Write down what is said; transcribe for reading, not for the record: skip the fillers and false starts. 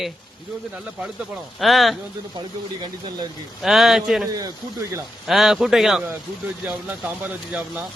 இது வந்து நல்ல பழுத்த பழம். இது வந்து இன்னும் பழுக்கக்கூடிய கண்டிஷன்ல இருக்கு. சரி. கூட்டு வைக்கலாம். கூட்டு வைக்கலாம். கூட்டு வச்சு சாப்பிடலாம், சாம்பார் வச்சு சாப்பிடலாம்.